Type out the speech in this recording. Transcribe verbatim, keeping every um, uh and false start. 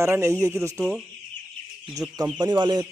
कारण यही है कि दोस्तों जो कंपनी वाले।